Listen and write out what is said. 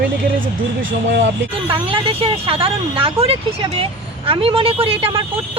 লীগের এই যে দুর্বিষহ সময় আপনি একজন বাংলাদেশের সাধারণ নাগরিক হিসেবে আমি মনে করি এটা আমার কর্তব্য।